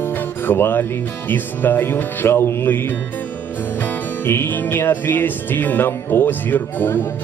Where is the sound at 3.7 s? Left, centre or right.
Left.